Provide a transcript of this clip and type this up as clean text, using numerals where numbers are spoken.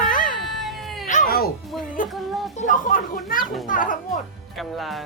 เอ้า มึงนี่ก็เลิศ ตัวละครคุณหน้าคุณตาทั้งหมด กำลัง